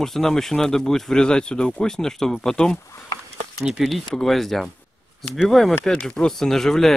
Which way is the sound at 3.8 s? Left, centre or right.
Centre.